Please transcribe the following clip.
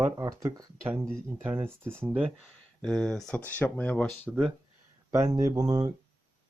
Artık kendi internet sitesinde satış yapmaya başladı. Ben de bunu